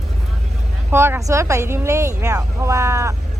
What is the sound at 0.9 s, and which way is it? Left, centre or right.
Speech, centre.